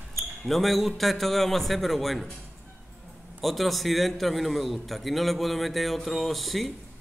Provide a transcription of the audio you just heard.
No me gusta esto que vamos a hacer, pero bueno. Otro sí dentro a mí no me gusta. Aquí no le puedo meter otro sí.